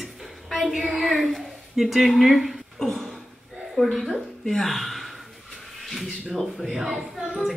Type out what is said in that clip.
Hi, Junior. Je Junior? Oh. Hoorde je dat? Ja. Die is wel van jou. Want ik